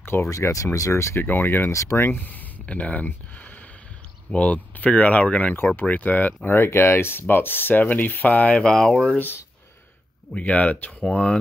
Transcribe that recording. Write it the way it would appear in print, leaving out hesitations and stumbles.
Clover's got some reserves to get going again in the spring, and then we'll figure out how we're going to incorporate that. All right, guys, about 75 hours. We got a